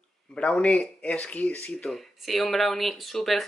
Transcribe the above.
Brownie exquisito. Sí, un brownie súper